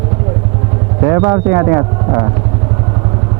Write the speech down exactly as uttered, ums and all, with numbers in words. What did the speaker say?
Sige, Paps, ingat, ingat. Ah.